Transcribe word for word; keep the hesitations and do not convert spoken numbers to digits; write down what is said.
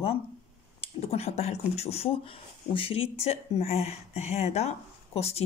دوك نحطها لكم تشوفوه. وشريت معاه هذا.